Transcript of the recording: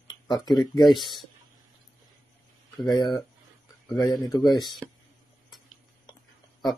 Accurate guys. Kagaya nito guys.